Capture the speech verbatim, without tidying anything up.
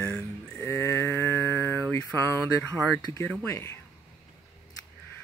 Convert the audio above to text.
And uh, we found it hard to get away.